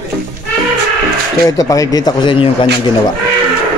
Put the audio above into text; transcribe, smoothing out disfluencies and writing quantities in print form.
So ito, pakikita ko sa inyo yung kanyang ginawa.